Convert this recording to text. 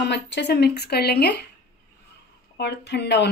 हम अच्छे से मिक्स कर लेंगे और ठंडा होने।